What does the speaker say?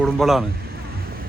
കൂടുമ്പോഴാണ്.